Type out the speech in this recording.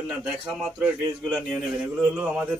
না, দেখা মাত্র ড্রেসগুলো নিয়ে নেবেন। এগুলো হলো আমাদের।